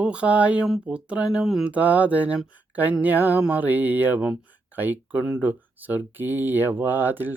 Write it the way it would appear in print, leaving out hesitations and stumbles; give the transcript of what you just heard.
റൂഹായും പുത്രനും താതനും കന്യാമറിയവും കൈക്കൊണ്ടു സ്വർഗീയവാതിൽ.